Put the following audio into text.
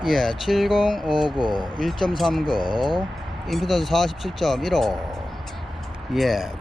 예, 7059 1.39 임피던스 47.15. 예.